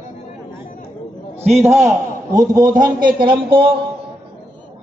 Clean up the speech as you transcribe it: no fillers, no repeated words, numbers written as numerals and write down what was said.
सीधा उद्बोधन के क्रम को।